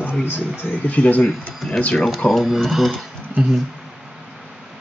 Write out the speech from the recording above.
Long he's gonna take. If he doesn't answer, I'll call him really quick. Mm-hmm.